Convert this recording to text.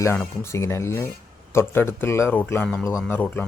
ഇപ്പം സിഗ്നലിന് തൊട്ടടുത്തുള്ള റൂട്ടിലാണ് നമ്മൾ വന്ന റൂട്ടിലാണ്.